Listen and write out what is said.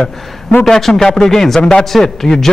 No tax on capital gains. I mean, that's it.